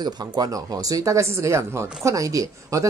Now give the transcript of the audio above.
个旁观了哈，所以大概是这个样子哈，困难一点啊，但。